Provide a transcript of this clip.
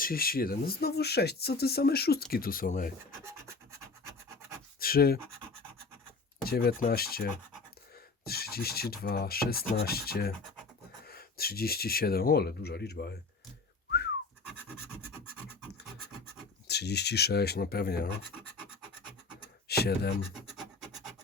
31. No znowu 6. Co te same szóstki tu są, ej. 3, 19, 32, 16, 37. O, ale duża liczba, ej. 36, no pewnie, no. 7.